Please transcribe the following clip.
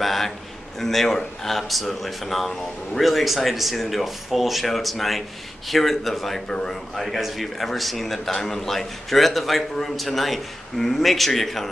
Back, and they were absolutely phenomenal. Really excited to see them do a full show tonight here at the Viper Room. You guys, if you've ever seen the Diamond Light, if you're at the Viper Room tonight, make sure you come.